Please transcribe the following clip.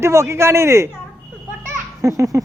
പൊക്കി കാണീര്.